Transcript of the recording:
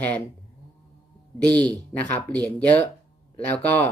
ทน ดีนะครับ เหรียญเยอะแล้วก็